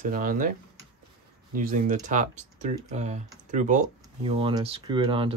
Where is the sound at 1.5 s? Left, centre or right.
Right.